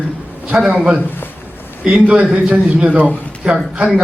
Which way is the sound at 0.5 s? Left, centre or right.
Centre.